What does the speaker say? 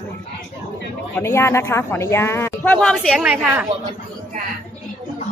ขออนุญาตนะคะ ขออนุญาตเพิ่มเสียงหน่อยค่ะ